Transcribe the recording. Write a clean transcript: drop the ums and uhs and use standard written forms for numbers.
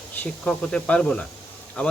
শিক্ষক হতে পারবো না।